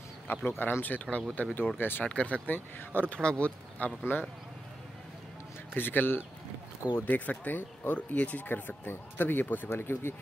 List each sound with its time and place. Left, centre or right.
0.5 s speech: left
2.0 s speech: centre
3.2 s speech: centre
4.0 s speech: left
5.8 s speech: left
9.7 s speech: left